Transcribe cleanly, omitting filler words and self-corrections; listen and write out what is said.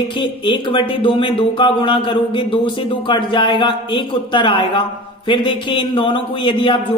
देखिए 1/2 में 2 का गुणा करोगे, 2 से 2 कट जाएगा, 1 उत्तर आएगा। फिर देखिए इन दोनों को यदि आप